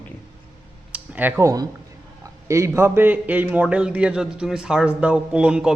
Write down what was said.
কি। এখন এইভাবে এই মডেল দিয়ে যদি তুমি সার্চ দাও কোলন।